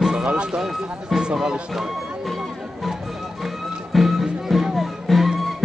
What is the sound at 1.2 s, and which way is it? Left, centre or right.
Speech, right.